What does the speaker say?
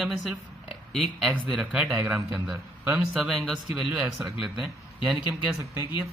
हमें सिर्फ एक x दे रखा है डायग्राम के अंदर, पर हम सब एंगल्स की वैल्यू x रख लेते हैं, यानी कि हम कह सकते हैं कि ये।